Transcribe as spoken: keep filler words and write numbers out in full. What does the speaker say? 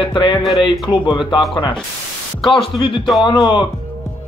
Trenere i klubove, tako nešto. Kao što vidite, ono,